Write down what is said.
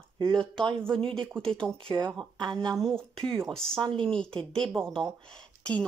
Le temps est venu d'écouter ton cœur, un amour pur, sans limite et débordant.